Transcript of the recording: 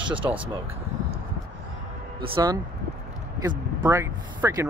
It's just all smoke. The sun is bright freaking